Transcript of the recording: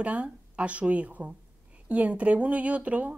a su hijo. Y entre uno y otro.